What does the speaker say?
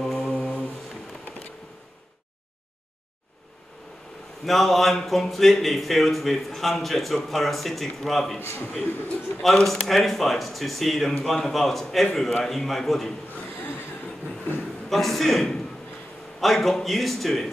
Now I'm completely filled with hundreds of parasitic rabbits. I was terrified to see them run about everywhere in my body. But soon, I got used to it.